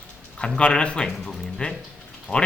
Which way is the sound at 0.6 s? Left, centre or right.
Left.